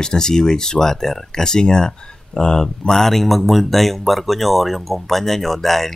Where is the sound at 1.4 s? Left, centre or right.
Left.